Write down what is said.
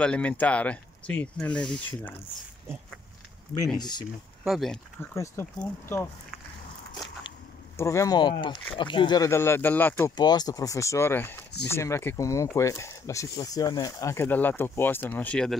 Elementare. Sì, nelle vicinanze. Benissimo. Quindi, va bene. A questo punto proviamo a chiudere dal lato opposto, professore. Sì. Mi sembra che comunque la situazione anche dal lato opposto non sia del